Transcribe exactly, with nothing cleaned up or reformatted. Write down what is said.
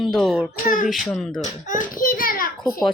সুন্দর, খুবই সুন্দর, খুব।